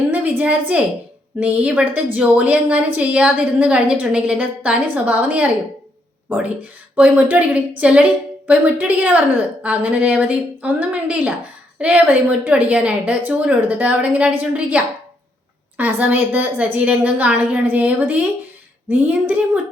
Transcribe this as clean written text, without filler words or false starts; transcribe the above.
എന്ന് വിചാരിച്ചേ നീ ഇവിടുത്തെ ജോലി എങ്ങാനും ചെയ്യാതിരുന്ന് കഴിഞ്ഞിട്ടുണ്ടെങ്കിൽ എന്റെ തനി സ്വഭാവം നീ അറിയും. ബോഡി പോയി മുറ്റടിക്കടി, ചെല്ലടി, പോയി മുറ്റടിക്കാനാ പറഞ്ഞത്. അങ്ങനെ രേവതി ഒന്നും മിണ്ടിയില്ല. രേവതി മുറ്റടിക്കാനായിട്ട് ചൂലെടുത്തിട്ട് അവിടെ ഇങ്ങനെ അടിച്ചോണ്ടിരിക്കുക. ആ സമയത്ത് സച്ചി രംഗം കാണുകയാണ്. രേവതി, നീ എന്തിനാ?